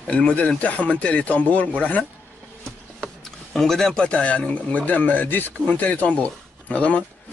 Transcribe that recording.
الموديل نتاعهم من تالي طنبور نقول إحنا، ومن قدام patin، يعني من قدام disque ومن تالي طنبور. هذوما.